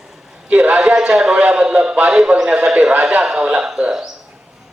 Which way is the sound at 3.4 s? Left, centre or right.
Right.